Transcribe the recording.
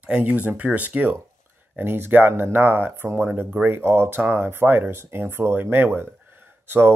and using pure skill. And he's gotten a nod from one of the great all-time fighters in Floyd Mayweather. So